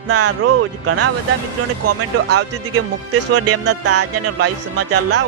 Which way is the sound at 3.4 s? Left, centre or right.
Right.